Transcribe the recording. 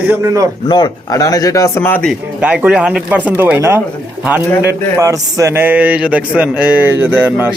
নর। নর। আর ডানে যেটা আছে মাদি। টাই করি 100% তো ভাই না? 100%। এই যে দেখছেন, এই যে দেন।